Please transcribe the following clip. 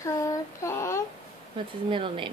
What's his middle name?